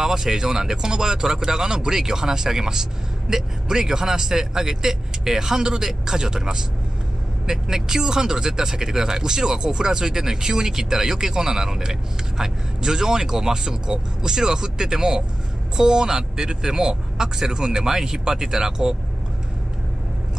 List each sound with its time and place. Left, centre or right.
0.0 s speech: right